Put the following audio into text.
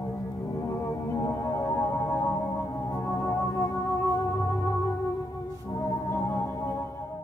(no speech)